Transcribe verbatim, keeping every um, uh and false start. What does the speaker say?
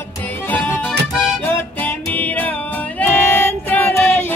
Yo te miro dentro de.